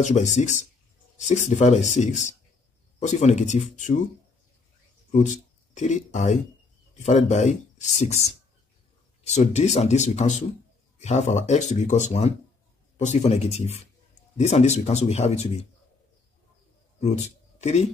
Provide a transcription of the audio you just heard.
2 by 6, 6 divided by 6, positive or negative 2 root 3i divided by 6. So this and this we cancel. We have our x to be equals 1, positive or negative. This and this we cancel, we have it to be root 3.